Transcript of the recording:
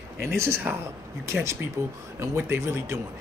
And this is how you catch people and what they really doing.